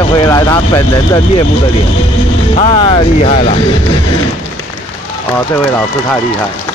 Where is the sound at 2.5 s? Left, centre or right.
Centre.